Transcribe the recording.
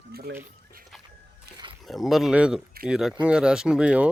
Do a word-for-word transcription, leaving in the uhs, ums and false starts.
Number లేదు. ఈ రకంగా రేషన్ బియ్యం.